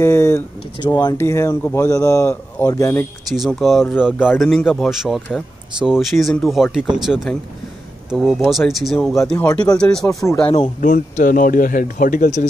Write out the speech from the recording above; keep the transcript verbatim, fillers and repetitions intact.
जो आंटी है उनको बहुत ज़्यादा ऑर्गेनिक चीज़ों का और गार्डनिंग का बहुत शौक़ है। So she is into horticulture thing, तो वो बहुत सारी चीज़ें उगाती हैं। Horticulture is for fruit, I know, don't nod your head. Horticulture.